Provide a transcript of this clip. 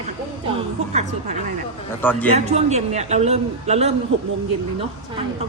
กุ้งจ่อม พวกผักสดผักอะไรแหละ แล้วตอนเย็น แล้วช่วงเย็นเนี่ยเราเริ่ม6 โมงเย็นเลยเนาะ ใช่ ตั้งโต๊ะ